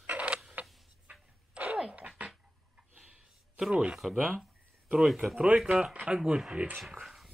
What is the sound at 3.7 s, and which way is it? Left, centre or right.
Speech, right.